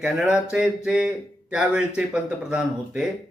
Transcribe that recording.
कॅनडाचे जे त्यावेळचे पंतप्रधान होते.